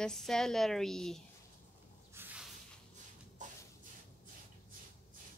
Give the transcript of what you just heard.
The celery.